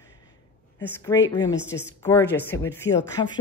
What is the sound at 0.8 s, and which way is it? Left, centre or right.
Speech, centre.